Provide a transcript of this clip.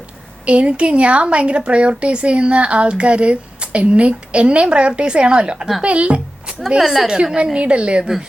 എനിക്ക് ഞാൻ ഭയങ്കര പ്രയോറിറ്റൈസ് ചെയ്യുന്ന ആൾക്കാർ എന്നെയും പ്രയോറിറ്റൈസ് ചെയ്യണമല്ലോ. അതിപ്പോ എല്ലാ ഹ്യൂമൻ നീഡല്ലേ അത്.